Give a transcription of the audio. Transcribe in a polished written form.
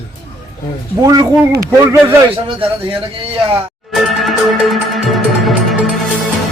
বুড়ি কোন।